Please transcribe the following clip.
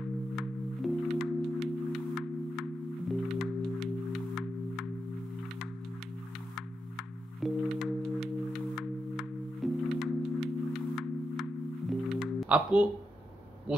आपको वो